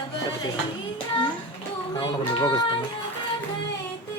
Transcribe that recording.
அவனை கொஞ்சம் ஃபோக்கஸ் பண்ணு.